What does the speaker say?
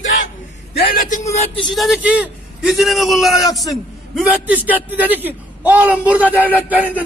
Devletin müfettişi dedi ki izinini kullanacaksın. Müfettiş gitti dedi ki oğlum burada devlet benim dedi.